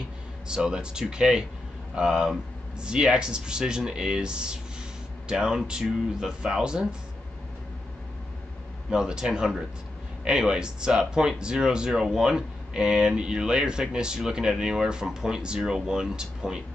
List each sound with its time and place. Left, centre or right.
0.6 s speech: centre
8.9 s speech: centre